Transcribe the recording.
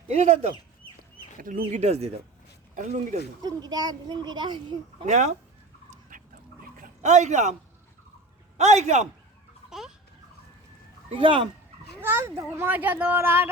এটা দাও, একটা লুঙ্গি ডান্স দিয়ে দাও, একটা লুঙ্গি ডান্স দাও। লুঙ্গি ডান্স, লুঙ্গি ডান্স। নাও। এই ইকরাম, এই ইকরাম, ইকরাম। ধমা।